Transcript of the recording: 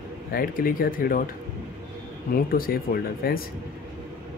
Right click here, three dot, move to save folder. Friends,